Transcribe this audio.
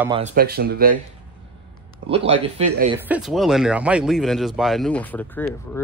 My inspection today. It looked like it fit. Hey, it fits well in there. I might leave it and just buy a new one for the crib, for real.